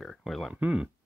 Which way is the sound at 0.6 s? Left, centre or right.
Right.